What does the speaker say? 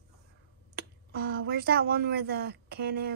Where's that one where the Can-Am?